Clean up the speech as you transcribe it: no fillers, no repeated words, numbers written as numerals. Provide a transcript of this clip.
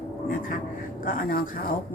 นะคะ ก็เอาน้องเขา